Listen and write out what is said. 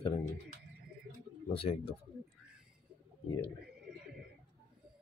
करेंगे बस एक दफ़ा ये।